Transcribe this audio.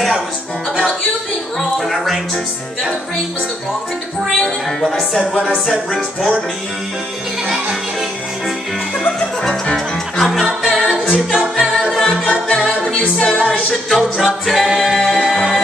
I was wrong about you being wrong. When I rang to say that the ring was the wrong thing to bring. And when I said rings bored me. I'm not mad that you got mad, but I got mad when you said I should go drop dead.